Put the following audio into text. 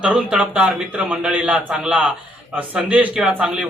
तरुण तडफदार मित्र मंडळीला चांगला संदेश किंवा चांगली.